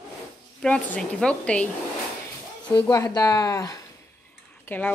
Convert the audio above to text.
Pronto, gente, voltei. Fui guardar aquela